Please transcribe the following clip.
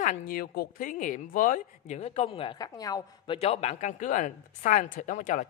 Hành nhiều cuộc thí nghiệm với những cái công nghệ khác nhau và cho bạn căn cứ là scientist đó mới cho là.